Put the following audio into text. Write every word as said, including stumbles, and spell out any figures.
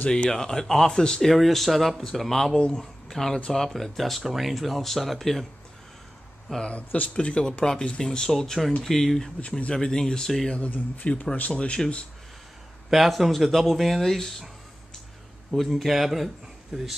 A, uh, an office area set up. It's got a marble countertop and a desk arrangement all set up here. Uh, this particular property is being sold turnkey, which means everything you see other than a few personal issues. Bathroom's got double vanities, wooden cabinet, got a